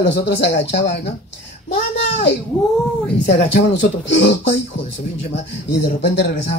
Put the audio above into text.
Los otros se agachaban, ¿no? ¡Mana! Y se agachaban los otros. ¡Ay, hijo de su pinche madre! Y de repente regresaba.